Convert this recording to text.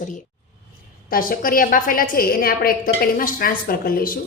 કરીએ. તો આ શક્કરિયા બાફેલા છે એને આપણે એક તપેલીમાં ટ્રાન્સફર કરી લઈશું.